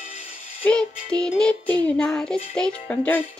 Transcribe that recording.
Drifty nifty United States from dirty.